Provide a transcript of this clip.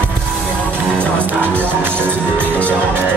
Don't stop, y'all. To the beat, y'all.